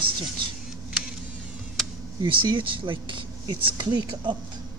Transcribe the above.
It. You see it? Like it's click up.